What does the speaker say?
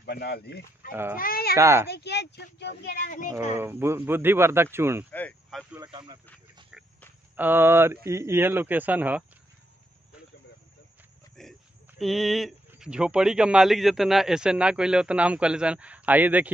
बना ली। का? देखिए, छुप छुप के रहने का। बुद्धिवर्धक चूर्ण। फालतू वाला काम ना करिए। और यह लोकेशन है। ई झोपड़ी के मालिक जितना ऐसे ना कोई उतना हम कहले सन। आइए देखिए।